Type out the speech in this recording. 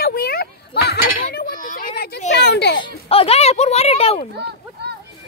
Weird, but I wonder what this is. I just found it. Oh, guys, I put water down.